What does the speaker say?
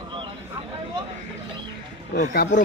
ও কাপড়।